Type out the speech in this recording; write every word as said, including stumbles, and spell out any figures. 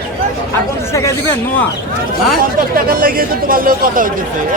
আর পঞ্চাশ টাকা দিবেন মামা? হ্যাঁ, পঞ্চাশ টাকার লেগে তো তোমার লোক কথা হইতেছে।